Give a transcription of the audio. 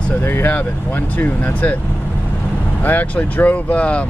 So there you have it, 1, 2, and that's it. I actually drove